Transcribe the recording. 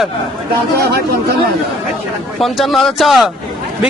দাম চাওয়া ভাই 55। 55,000 চা।